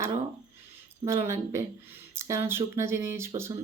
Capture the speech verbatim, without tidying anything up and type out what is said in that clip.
আরও ভালো লাগবে, কারণ শুকনা জিনিস পছন্দ।